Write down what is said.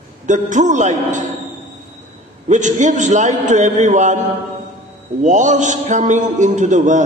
The true light, which gives light to everyone, was coming into the world.